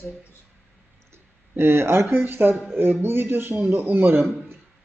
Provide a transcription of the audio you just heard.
Arkadaşlar, bu video sonunda umarım